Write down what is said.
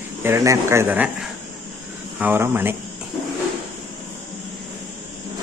ಎರಡನೇ ಅಕ್ಕ ಇದ್ದಾರೆ, ಅವರ ಮನೆ.